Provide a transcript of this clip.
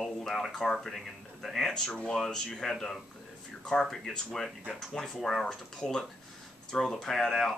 Mold out of carpeting, and the answer was you had to, if your carpet gets wet, you've got 24 hours to pull it, throw the pad out.